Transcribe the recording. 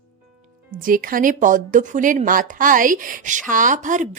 যেখানে পদ্মফুলের মাথায় সাপ আর।